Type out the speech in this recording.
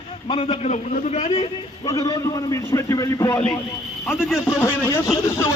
మన దగ్గర ఉండదు. కానీ ఒక రోజు మనం విడిచిపెట్టి వెళ్ళిపోవాలి. అందుకే ప్రభు అయిన యేసుక్రీస్తు.